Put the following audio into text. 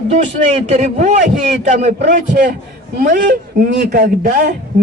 Воздушные тревоги там и прочее мы никогда.